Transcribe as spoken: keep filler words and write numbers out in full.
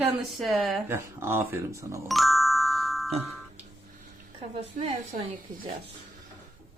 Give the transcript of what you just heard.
Yıkanışı. Gel, aferin sana oğlum. Kafasını en son yıkayacağız.